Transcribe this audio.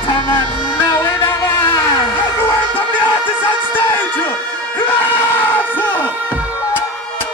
Come on, now in a man. Everyone from the artist on stage. Graph!